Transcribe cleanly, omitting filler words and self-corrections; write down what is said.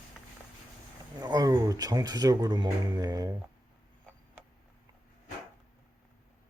아유, 정투적으로 먹네.